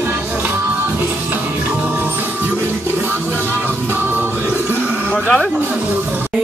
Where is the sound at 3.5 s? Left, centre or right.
Right.